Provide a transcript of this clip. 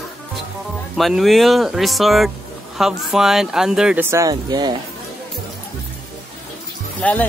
Manuel Resort, have fun under the sun. Yeah. Lala.